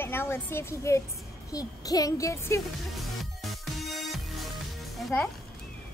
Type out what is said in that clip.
Now let's see if he can get to. Okay.